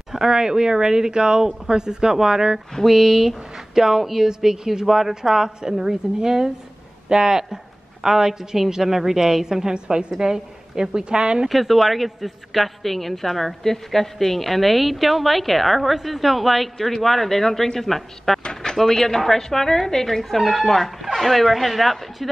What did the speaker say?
All right, we are ready to go. Horses got water. We don't use big, huge water troughs, and the reason is that I like to change them every day, sometimes twice a day if we can, because the water gets disgusting in summer, disgusting, and they don't like it. Our horses don't like dirty water. They don't drink as much, but when we give them fresh water, they drink so much more. Anyway, we're headed up to the